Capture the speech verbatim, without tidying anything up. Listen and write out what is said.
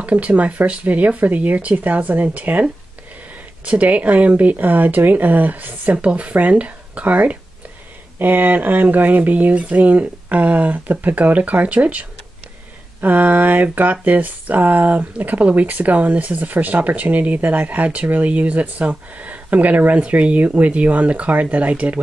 Welcome to my first video for the year two thousand ten. Today I am be, uh, doing a simple friend card, and I'm going to be using uh, the Pagoda cartridge. Uh, I've got this uh, a couple of weeks ago, and this is the first opportunity that I've had to really use it, so I'm gonna run through you with you on the card that I did with.